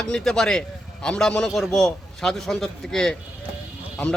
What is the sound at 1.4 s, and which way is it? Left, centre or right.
Speech, centre.